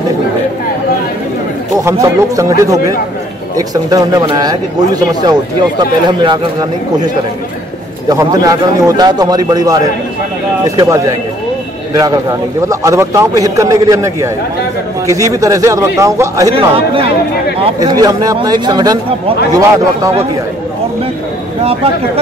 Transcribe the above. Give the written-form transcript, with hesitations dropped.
नहीं सुनते हैं। तो हम सब लोग संगठित होकर एक संगठन हमने बनाया है कि कोई भी समस्या होती है उसका पहले हम निराकरण करने की कोशिश करेंगे। जब हमसे निराकरण नहीं होता है तो हमारी बड़ी बार है, इसके पास जाएंगे निराकरण कराने के लिए। मतलब अधिवक्ताओं को हित करने के लिए हमने किया है, किसी भी तरह से अधिवक्ताओं का अहित ना हो, इसलिए हमने अपना एक संगठन युवा अधिवक्ताओं का किया है।